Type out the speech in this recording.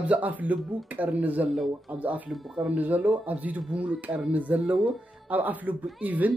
ኣብዚ ኣፍ ልቡ ቀርኒ ዘለዎ፣ ኣብዚ ኣፍ ልቡ ቀርኒ ዘለዎ፣ ኣብዚ ኢዱ ብምሉእ ቀርኒ ዘለዎ፣ ኣብ ኣፍ ልቡ ኢቭን።